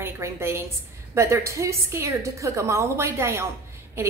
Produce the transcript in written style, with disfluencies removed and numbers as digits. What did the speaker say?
Green beans, but they're too scared to cook them all the way down. And